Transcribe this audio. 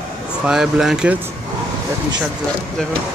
Fire blanket. Let me shut the.